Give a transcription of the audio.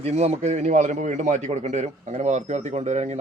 ഇതിൽ നിന്ന് നമുക്ക് ഇനി വളരുമ്പോൾ വീണ്ടും മാറ്റി കൊടുക്കേണ്ടി വരും. അങ്ങനെ വളർത്തി വളർത്തി കൊണ്ടുവരികയാണെങ്കിൽ.